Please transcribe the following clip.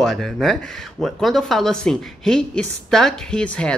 Né? Quando eu falo assim, he stuck his head.